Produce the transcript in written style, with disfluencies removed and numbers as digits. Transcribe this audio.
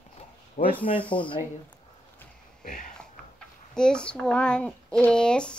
Where's my phone? Ay, This one is.